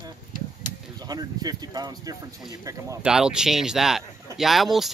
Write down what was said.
There's 150 pounds difference when you pick them up. That'll change that. Yeah, I almost